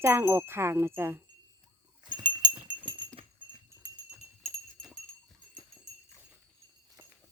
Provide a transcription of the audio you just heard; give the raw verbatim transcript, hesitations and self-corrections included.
จ้างออกข้างนะจ๊ะ